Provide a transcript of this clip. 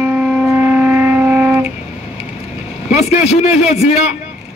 Paske jounen jodi a.